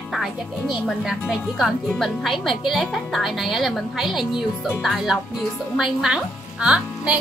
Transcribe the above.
Tài cho cả nhà mình nè. Mà chỉ còn chị mình thấy mà cái lá phát tài này là mình thấy là nhiều sự tài lộc, nhiều sự may mắn đó, mang.